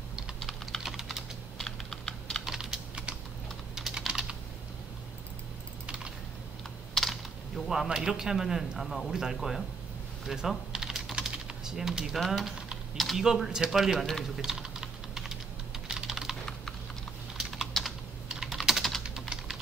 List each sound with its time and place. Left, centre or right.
0.5 s typing: centre
1.6 s computer keyboard: centre
2.4 s typing: centre
6.9 s typing: centre
7.9 s a man's voice: centre
10.2 s typing: centre
12.3 s speech: centre
12.9 s typing: centre
13.2 s a man's voice: centre
14.4 s typing: centre
17.5 s typing: centre
19.0 s typing: centre